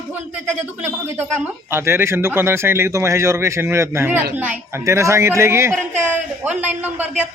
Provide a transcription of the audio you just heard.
धुवून ते त्याच्या दुखणं भागवतो का मग? आता या रेशन दुकानदाराने सांगितलं की तुम्हाला ह्याच्यावर रेशन मिळत नाही म्हणून. मिळत नाही. आणि त्याने सांगितले की पर्यंत ऑनलाईन नंबर देत.